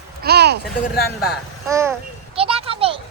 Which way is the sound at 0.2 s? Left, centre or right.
Right.